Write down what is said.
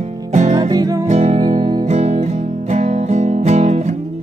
You're gonna be lonely.